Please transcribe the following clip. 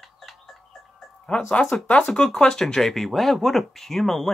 That's a good question, JP. Where would a puma live?